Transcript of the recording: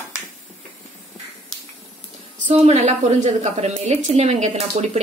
சோம்பு நல்லா பொரிஞ்சதுக்கு அப்புறமேலு சின்ன வெங்காயத்தை நான் பொடி பொடி